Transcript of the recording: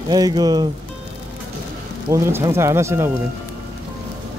에이그, 오늘은 장사 안 하시나 보네.